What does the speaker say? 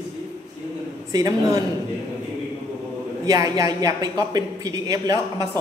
สีน้ำเงิน อย่าไปก๊อปเป็น PDF แล้วเอามาส่ง